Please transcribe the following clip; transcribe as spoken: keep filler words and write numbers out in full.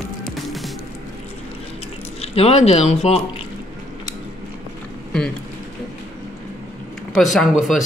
Devo leggere un po'. Mm. Un po' il sangue forse.